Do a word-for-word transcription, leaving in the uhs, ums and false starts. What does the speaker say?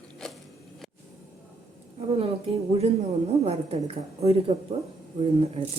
അപ്പോൾ നമുക്ക് ഈ ഉഴുന്ന് ഒന്ന് വറുത്തെടുക്കാം. ഒരു കപ്പ് ഉഴുന്ന് എടുത്ത്.